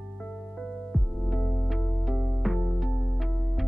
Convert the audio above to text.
(no speech)